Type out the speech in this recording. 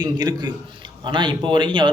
இருக்குது. ஆனால் இப்போ வரைக்கும் யாரும்.